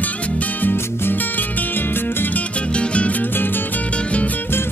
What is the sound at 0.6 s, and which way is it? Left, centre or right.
Music, left.